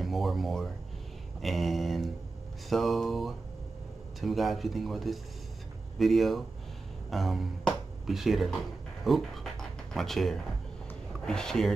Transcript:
More and more. And so tell me guys what you think about this video. Be sure to, oop, my chair. Be sure.